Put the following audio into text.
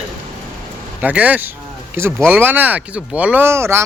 রাকেশ, কিছু বলবা না? কিছু বলো। রাম।